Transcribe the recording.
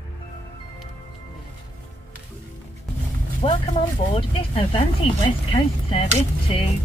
Welcome on board this Avanti West Coast service to.